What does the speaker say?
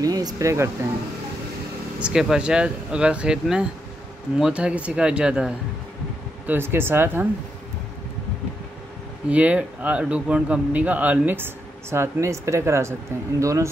लिए स्प्रे करते हैं। इसके पश्चात अगर खेत में मोथा की शिकायत ज़्यादा है तो इसके साथ हम ये डूपोंट कंपनी का आलमिक्स साथ में स्प्रे करा सकते हैं। इन दोनों।